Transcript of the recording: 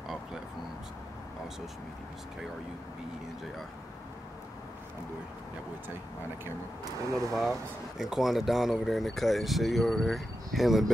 All platforms, all social media. It's Krubenji. My boy, that boy Tay, behind the camera. You know the vibes. And Quan the Don over there in the cut and shit. You over there handling